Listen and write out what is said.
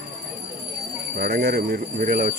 Madam గారు, మీరు ఎలా వచ్చారు?